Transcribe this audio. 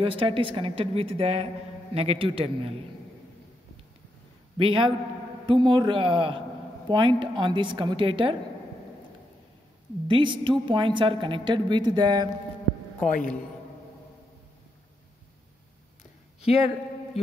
Rheostat is connected with the negative terminal. We have two more point on this commutator. These 2 points are connected with the coil. Here you